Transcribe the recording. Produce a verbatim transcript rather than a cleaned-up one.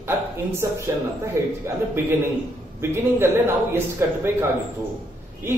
At inception ಅಂತ ಹೇಳ್ತೀವಿ. ಅಂದ್ರೆ ಬಿಗಿನಿಂಗ್ ಬಿಗಿನಿಂಗ್ ಅಲ್ಲೇ ನಾವು ಎಷ್ಟು ಕಟ್ಟಬೇಕಾಗಿತ್ತು. ಈಗ.